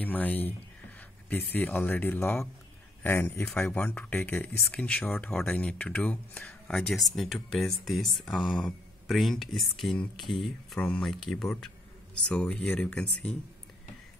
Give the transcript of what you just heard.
My PC already locked, and if I want to take a screenshot, what I need to do, I just need to paste this print screen key from my keyboard. So here you can see.